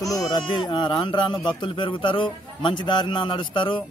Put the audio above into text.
రద్దీ రాను రాను భక్తులు పెరుగుతారు, మంచి దారిన నడుస్తారు.